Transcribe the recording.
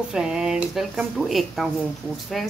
Friends, welcome to Ekta home foods. Friends,